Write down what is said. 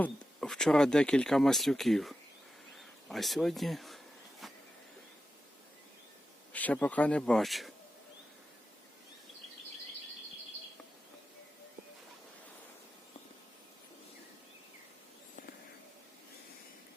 Вчора декілька маслюків, а сьогодні ще поки не бачив.